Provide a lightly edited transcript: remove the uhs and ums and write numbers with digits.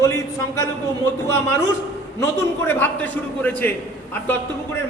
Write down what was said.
দলিত, সংখ্যালঘু, মতুয়া মানুষ নতুন করে ভাবতে শুরু করেছে। আর দত্তপুকুরের